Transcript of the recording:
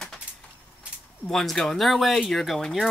One's going their way, you're going your